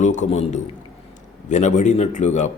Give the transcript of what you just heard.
లోకమందు వినబడినట్లుగా.